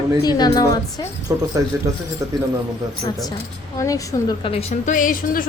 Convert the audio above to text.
3 আনাও আছে। ছোট সাইজ যেটা আছে সেটা 3 আনার মধ্যে আছে। আচ্ছা, অনেক সুন্দর কালেকশন। তো এই সুন্দর।